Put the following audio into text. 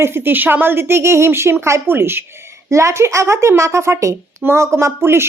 পরিস্থিতি সামাল দিতে গিয়ে হিমশিম খায় পুলিশ। লাঠির আঘাতে মাথা ফাটে মহকুমা পুলিশ।